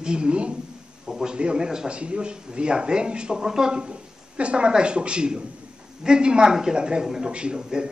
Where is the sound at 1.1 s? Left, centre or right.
Centre.